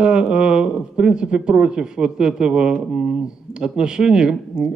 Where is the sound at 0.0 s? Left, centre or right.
Right.